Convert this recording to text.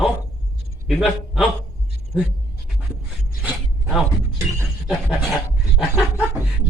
เอา กินไหมเอา เอา